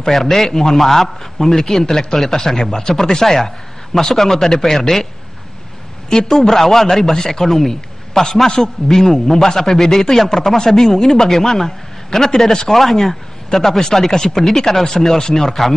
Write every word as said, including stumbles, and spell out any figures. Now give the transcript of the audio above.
D P R D, mohon maaf, memiliki intelektualitas yang hebat. Seperti saya, masuk anggota D P R D, itu berawal dari basis ekonomi. Pas masuk, bingung. Membahas A P B D itu yang pertama saya bingung, ini bagaimana? Karena tidak ada sekolahnya. Tetapi setelah dikasih pendidikan oleh senior-senior kami,